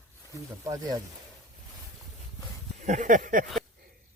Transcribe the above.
힘 좀 빠져야지.